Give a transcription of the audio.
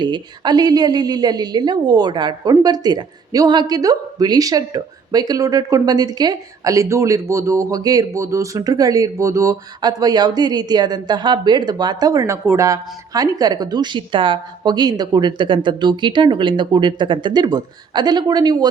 ಅಲ್ಲಿ ಇಲ್ಲಿ ಅಲ್ಲಿ ಇಲ್ಲಿ ಇಲ್ಲಿ ಅಲ್ಲಿ ಇಲ್ಲೆಲ್ಲ ಓಡಾಡ್ಕೊಂಡು ಬರ್ತೀರ. ನೀವು ಹಾಕಿದ್ದು ಬಿಳಿ ಶರ್ಟು, ಬೈಕಲ್ಲಿ ಓಡಾಡ್ಕೊಂಡು ಬಂದಿದ್ದಕ್ಕೆ ಅಲ್ಲಿ ಧೂಳಿರ್ಬೋದು, ಹೊಗೆ ಇರ್ಬೋದು, ಸುಂಟ್ರಗಾಳಿ ಇರ್ಬೋದು, ಅಥವಾ ಯಾವುದೇ ರೀತಿಯಾದಂತಹ ಬೇಡದ ವಾತಾವರಣ ಕೂಡ ಹಾನಿಕಾರಕ ದೂಷಿತ ಹೊಗೆಯಿಂದ ಕೂಡಿರ್ತಕ್ಕಂಥದ್ದು, ಕೀಟಾಣುಗಳಿಂದ ಕೂಡಿರ್ತಕ್ಕಂಥದ್ದು ಇರ್ಬೋದು. ಅದೆಲ್ಲ ಕೂಡ ನೀವು.